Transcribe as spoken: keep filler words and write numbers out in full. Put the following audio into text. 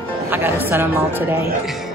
I got a son-in-law today.